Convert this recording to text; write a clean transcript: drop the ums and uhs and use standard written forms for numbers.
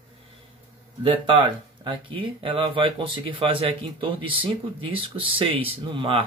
Detalhe, aqui ela vai conseguir fazer aqui em torno de 5 discos, 6 no máximo.